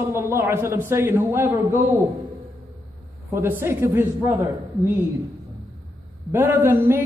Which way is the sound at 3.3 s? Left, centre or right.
Centre.